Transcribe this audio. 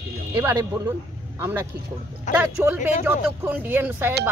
এবারে বলুন আমরা কি করব? এটা চলবে যতক্ষণ ডিএম সাহেব।